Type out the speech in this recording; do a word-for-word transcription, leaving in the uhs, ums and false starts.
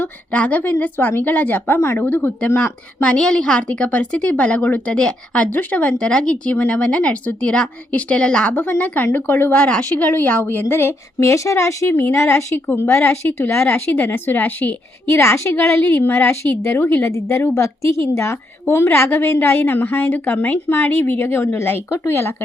ರಾಘವೇಂದ್ರ ಸ್ವಾಮಿಗಳ ಜಪ ಮಾಡುವುದು ಉತ್ತಮ. ಮನೆಯಲ್ಲಿ ಆರ್ಥಿಕ ಪರಿಸ್ಥಿತಿ ಬಲಗೊಳ್ಳುತ್ತದೆ. ಅದೃಷ್ಟವಂತರಾಗಿ ಜೀವನವನ್ನು ನಡೆಸುತ್ತೀರಾ. ಇಷ್ಟೆಲ್ಲ ಲಾಭವನ್ನು ಕಂಡುಕೊಳ್ಳುವ ರಾಶಿಗಳು ಯಾವುವು ಎಂದರೆ ಮೇಷರಾಶಿ, ಮೀನರಾಶಿ, ಕುಂಭರಾಶಿ, ತುಲಾರಾಶಿ, ಧನಸ್ಸು ರಾಶಿ. ಈ ರಾಶಿಗಳಲ್ಲಿ ನಿಮ್ಮ ರಾಶಿ ಇದ್ದರೂ ಇಲ್ಲದಿದ್ದರೂ ಭಕ್ತಿಯಿಂದ ಓಂ ರಾಘವೇಂದ್ರಾಯ ನಮಃ ಎಂದು ಕಮೆಂಟ್ ಮಾಡಿ, ವಿಡಿಯೋಗೆ ಒಂದು ಲೈಕ್ ಕೊಟ್ಟು ಎಲ್ಲ.